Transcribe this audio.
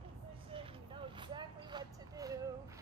Position, you know exactly what to do.